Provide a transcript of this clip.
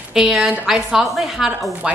And I saw that they had a white